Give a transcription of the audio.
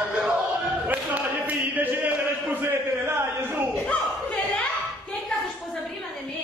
E dai, figli, decidete, sposateve, dai, su! No, che lei? Checca si sposa prima di me.